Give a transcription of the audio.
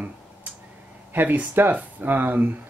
heavy stuff.